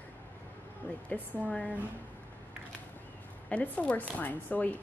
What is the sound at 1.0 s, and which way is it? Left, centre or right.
Speech, left.